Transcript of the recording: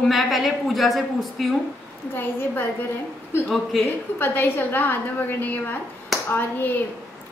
मैं पहले पूजा से पूछती हूँ। गाइस ये बर्गर है। ओके, पता ही चल रहा है हाथ में पकड़ने के बाद। और ये।